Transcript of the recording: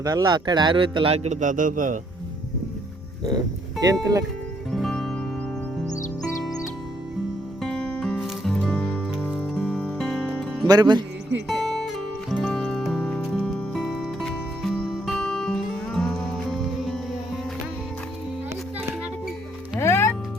ಅದೆಲ್ಲ ಆ ಕಡೆ ಯಾರು ಐತಲ್ಲ, ಆ ಗಿಡದ ಅದದು. ಏನು ತಿಲ್ಲಕ? ಬರ್ರಿ ಬರ್ರಿ.